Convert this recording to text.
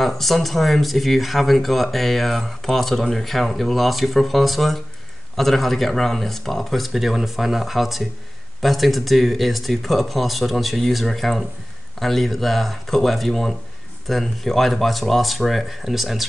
Sometimes if you haven't got a password on your account, it will ask you for a password. I don't know how to get around this, but I'll post a video and find out how to. Best thing to do is to put a password onto your user account and leave it there. Put whatever you want, then your iDevice will ask for it and just enter.